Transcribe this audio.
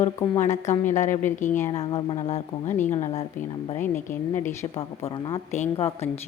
எல்லோருக்கும் வணக்கம். எல்லோரும் எப்படி இருக்கீங்க? நாங்கள் ரொம்ப நல்லா இருக்கோங்க. நீங்கள் நல்லா இருப்பீங்க நம்புகிறேன். இன்றைக்கி என்ன டிஷ்ஷு பார்க்க போகிறோன்னா தேங்காய் கஞ்சி.